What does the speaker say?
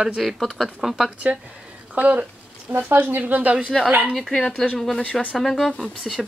Bardziej podkład w kompakcie. Kolor na twarzy nie wyglądał źle, ale on nie kryje na tyle, żebym go nosiła samego. Psy się